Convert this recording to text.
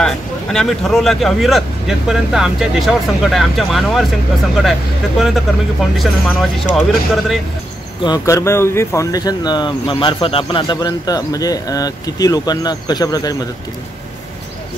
आहे. आणि आम्ही ठरवलं की अविरत जेथपर्यंत आमच्या देशावर संकट आहे, आमच्या मानवावर संकट आहे, तिथपर्यंत कर्मयोगी फाउंडेशन मानवाची सेवा अविरत करत राहील. कर्मयोगी फाउंडेशन मार्फत आपण आतापर्यंत म्हणजे किती लोकांना कशा प्रकारे मदत केली?